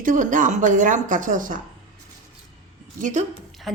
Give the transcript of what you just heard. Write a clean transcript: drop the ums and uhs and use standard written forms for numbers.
இது வந்து 50 கிராம் கசகசா. இது.